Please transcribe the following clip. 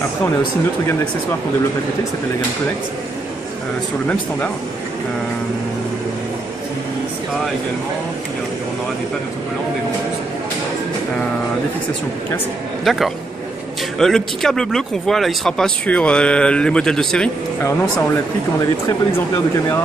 Après, on a aussi une autre gamme d'accessoires qu'on développe à côté, qui s'appelle la gamme Connect, sur le même standard, qui sera également, on aura des pads autocollants, des ventouses, des fixations pour casque. D'accord. Le petit câble bleu qu'on voit là, il sera pas sur les modèles de série? Alors non, ça on l'a pris comme on avait très peu d'exemplaires de caméras.